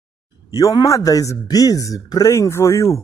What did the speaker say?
Your mother is busy praying for you.